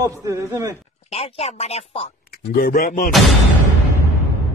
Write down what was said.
Up still, you see mi? That's your body fuck. Go bright, man.